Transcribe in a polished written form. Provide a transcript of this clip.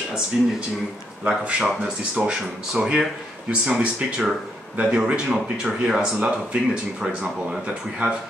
As vignetting, lack of sharpness, distortion. So here you see on this picture that the original picture here has a lot of vignetting, for example, and that we have